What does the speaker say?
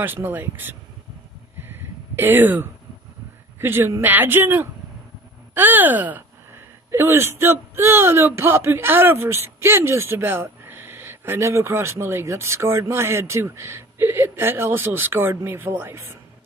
Cross my legs. Ew. Could you imagine? Ugh. It was still, they're popping out of her skin just about. I never crossed my legs. That scarred my head too. That also scarred me for life.